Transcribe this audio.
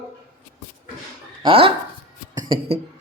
हा.